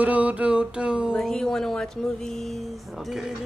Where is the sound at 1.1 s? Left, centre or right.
Centre.